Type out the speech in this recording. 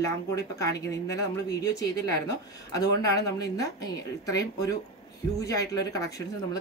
എല്ലാം കൂടി ഇപ്പോൾ കാണിക്കുന്നത്. ഇന്നലെ നമ്മൾ വീഡിയോ ചെയ്തില്ലായിരുന്നു, അതുകൊണ്ടാണ് നമ്മൾ ഇന്ന് ഇത്രയും ഒരു ഹ്യൂജ് ആയിട്ടുള്ള ഒരു കളക്ഷൻസ് നമ്മൾ.